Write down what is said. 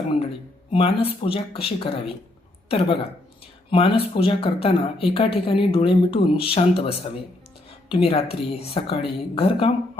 मंडळी, मानस पूजा कशी करावी? तर बघा, मानस पूजा करताना एका ठिकाणी डोळे मिटून शांत बसावे. तुम्ही रात्री, सकाळी घरकाम.